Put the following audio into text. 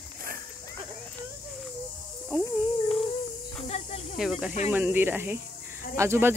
हे बघा, हे मंदिर आहे. आजूबाजू.